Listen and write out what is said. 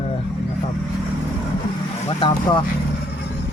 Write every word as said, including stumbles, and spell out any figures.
อนะครับ เอามาตามต่อ